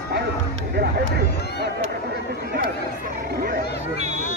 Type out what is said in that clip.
Inilah Hendri, nomor punggung 17. Iya.